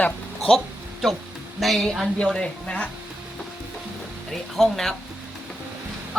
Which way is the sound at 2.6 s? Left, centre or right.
Centre.